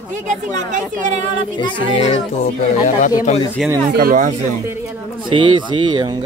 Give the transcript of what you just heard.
Sí, que si la Casey hubiera llegado a la final. Es cierto, pero ya rato están diciendo y nunca lo hacen. Sí, es un